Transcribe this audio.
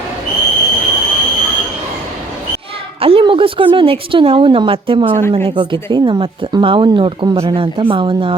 ಅಲ್ಲಿ ಮುಗಿಸ್ಕೊಂಡು ನೆಕ್ಸ್ಟ್ ನಾವು ನಮ್ಮ ಅತ್ತೆ ಮಾವನ ಮನೆಗೆ ಹೋಗಿದ್ವಿ. ನಮ್ಮ ಅತ್ತೆ ಮಾವನ್ ನೋಡ್ಕೊಂಬರೋಣ ಅಂತ. ಮಾವನ.